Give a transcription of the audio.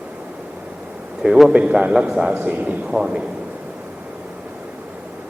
ถือว่าเป็นการรักษาศีลอีกข้อหนึ่ง